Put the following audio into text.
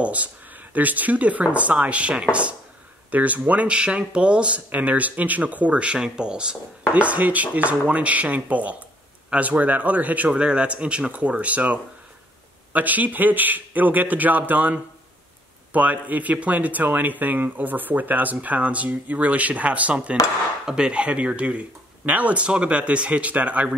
There's two different size shanks. There's 1-inch shank balls and there's 1.25-inch shank balls. This hitch is a 1-inch shank ball, as where that other hitch over there, that's 1.25 inches. So a cheap hitch, it'll get the job done, but if you plan to tow anything over 4,000 pounds, you really should have something a bit heavier duty. Now let's talk about this hitch that I